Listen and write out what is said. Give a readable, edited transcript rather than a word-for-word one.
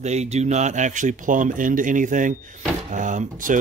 They do not actually plumb into anything. So